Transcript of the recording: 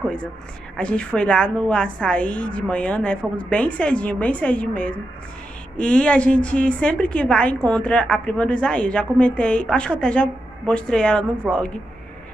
Coisa. A gente foi lá no açaí de manhã, né? Fomos bem cedinho, bem cedinho mesmo. E a gente sempre que vai encontra a prima do Isaías. Já comentei, acho que até já mostrei ela no vlog.